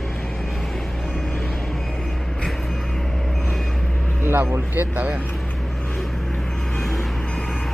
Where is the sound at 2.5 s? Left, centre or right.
Centre.